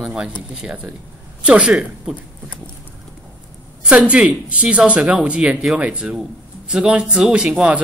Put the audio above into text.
生关系，先写在这里，就是不，真菌吸收水跟无机盐提供给植物，植物行光合作。